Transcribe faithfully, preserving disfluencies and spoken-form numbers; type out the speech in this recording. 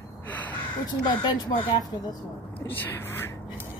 Which is my benchmark after this one.